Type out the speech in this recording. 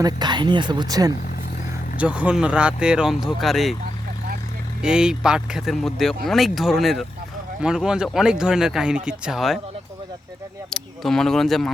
অনেক কাহিনী আছে বুঝছেন, যখন রাতের অন্ধকারে এই পাট ক্ষেতের মধ্যে অনেক ধরনের, মনে করেন যে অনেক ধরনের কাহিনী কিচ্ছা হয়। তো মনে করেন যে।